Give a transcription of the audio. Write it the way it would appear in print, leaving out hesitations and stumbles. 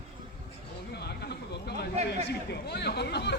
형 아까 한골 먹혀가지고. 열심히 뛰어.